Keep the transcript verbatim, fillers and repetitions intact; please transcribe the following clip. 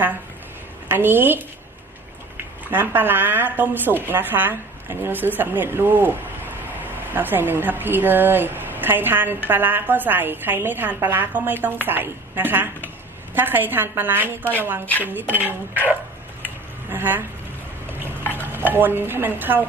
อันนี้ น้ำปลาร้าต้มสุกนะคะ อันนี้เราซื้อสำเร็จรูป เราใส่หนึ่งทัพพีเลย ใครทานปลาร้าก็ใส่ ใครไม่ทานปลาร้าก็ไม่ต้องใส่นะคะ ถ้าใครทานปลาร้านี่ก็ระวังเค็มนิดนึง นะคะ คนให้มันเข้า